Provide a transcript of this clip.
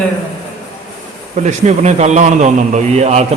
ഇപ്പൊ ലക്ഷ്മി പറഞ്ഞ കള്ളമാണെന്ന് തോന്നുന്നുണ്ടോ ഈ ആൾക്കാർ?